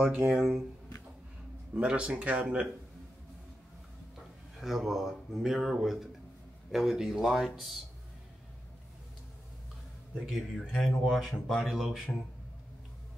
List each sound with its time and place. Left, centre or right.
0.3 s speech: centre
1.8 s speech: centre
4.6 s speech: centre
10.2 s speech: centre